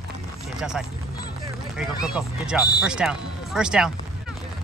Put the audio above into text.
James outside. There you go, go, go. Good job. First down. First down.